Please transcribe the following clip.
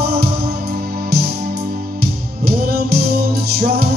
But I'm willing to try.